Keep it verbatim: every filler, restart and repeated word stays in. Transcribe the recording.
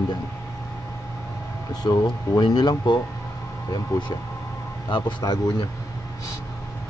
Dyan. So, kunin nyo lang po. Ayan po siya. Tapos tago nyo.